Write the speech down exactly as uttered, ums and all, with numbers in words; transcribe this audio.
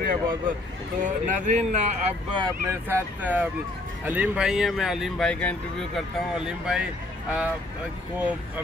बहुत बहुत। तो नाज़रीन, अब मेरे साथ अलीम भाई हैं, मैं अलीम भाई का इंटरव्यू करता हूँ। अलीम भाई आ, को।